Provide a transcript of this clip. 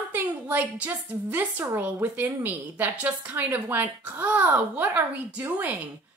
Something like just visceral within me that just kind of went, oh, what are we doing?